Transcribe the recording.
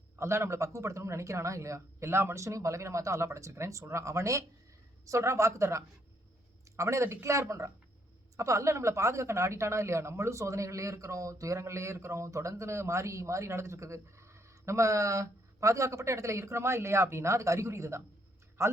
அல்லாஹ் நம்மளை பக்குவப்படுத்தணும்னு நினைக்கிறானா இல்லையா? எல்லா மனுஷனையும் பலவீனமாக தான் அல்லாஹ் படைச்சிருக்கிறேன்னு சொல்றான். அவனே சொல்றான், வாக்கு தர்றான், அவனே அதை டிக்ளேர் பண்றான். அப்ப அல்லாஹ் நம்மளை பாதுகாக்க நாடிட்டானா இல்லையா? நம்மளும் சோதனைகள்லயே இருக்கிறோம், துயரங்கள்லயே இருக்கிறோம், தொடர்ந்து மாறி மாறி நடந்துட்டு இருக்குது. நம்ம பாதுகாக்கப்பட்ட இடத்துல இருக்கிறோமா இல்லையா அப்படின்னா அதுக்கு அறிகுறி இதுதான்.